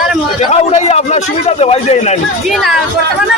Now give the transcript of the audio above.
দেখা উড়াই আপনার সুবিধা দেওয়াই যায় না? জি না, বর্তমানে।